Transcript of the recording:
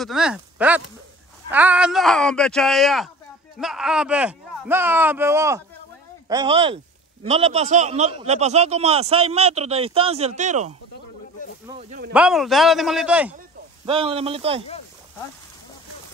Tenés? Espérate. Ah, no, hombre, chaya. No, hombre. No, hombre, vos. Joel, no le pasó, no, le pasó como a 6 metros de distancia el tiro. Vámonos, deja el animalito ahí. Deja el animalito ahí.